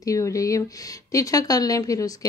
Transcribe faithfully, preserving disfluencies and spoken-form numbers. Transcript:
हो जाइए, तिरछा कर लें। फिर उसके।